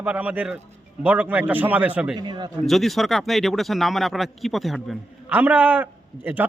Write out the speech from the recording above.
আবার আমাদের বড় রকম একটা সমাবেশ হবে। যদি সরকার আপনার এই ডেপুটেশন না মানে, আপনারা কি পথে হাঁটবেন? আমরা।